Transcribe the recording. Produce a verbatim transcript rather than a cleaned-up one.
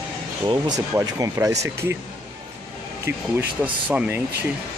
Ou você pode comprar esse aqui, que custa somente